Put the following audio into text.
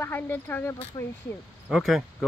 Behind the target before you shoot. Okay, go.